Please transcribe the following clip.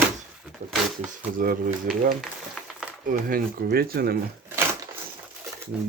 Так якось зараз розірвемо. Легенько витягнемо.